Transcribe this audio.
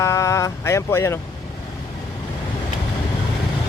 Ayan po, ayan oh.